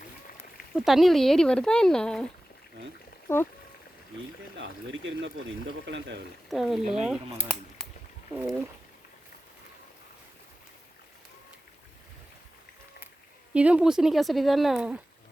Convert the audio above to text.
இப்போ தண்ணியில் ஏறி வருதா என்ன? ஓ. இல்லை இல்லை, அது வரைக்கும் இருந்தால் போதும். இந்த பக்கம்லாம் தேவையில்லை. தேவையில்லையா? ஈரமாக தான் இருக்குது. ஓ. இதுவும் பூசணிக்காய் செடி தானே?